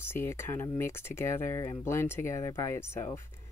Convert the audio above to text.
See it kind of mix together and blend together by itself.